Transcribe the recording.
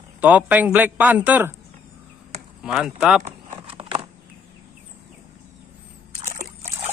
Topeng Black Panther. Mantap.